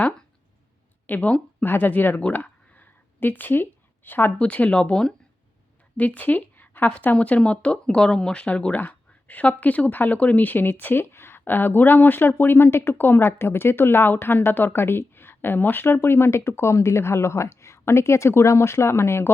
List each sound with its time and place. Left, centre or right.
1.0 s speech: left
2.2 s a sound: left
4.4 s a woman's voice: centre; by 19.3 s left